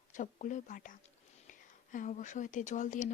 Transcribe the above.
সবগুলো বাটা। হ্যাঁ, অবশ্য এতে জল দিয়ে।